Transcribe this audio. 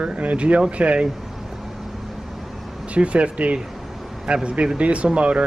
And a GLK 250, happens to be the diesel motor.